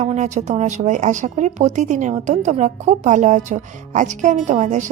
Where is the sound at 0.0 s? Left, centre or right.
Right.